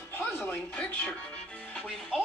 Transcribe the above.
Puzzling picture. We've